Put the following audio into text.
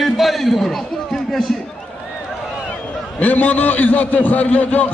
Меҳмоно Иззатов Хайруллоҷон.